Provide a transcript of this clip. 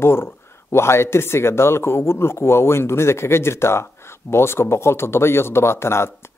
Waxa ay tirsiga dalalka ugu dhulka waaweyn dunida kaga jirtaa booska 177aad.